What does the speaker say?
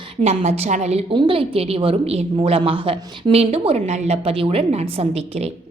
நம்ம சேனலில் உங்களை தேடி வரும் என் மூலமாக. மீண்டும் ஒரு நல்ல பதிவுடன் நான் சந்திக்கிறேன்.